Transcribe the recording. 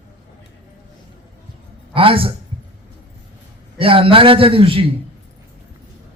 आज या अंधाऱ्याच्या दिवशी.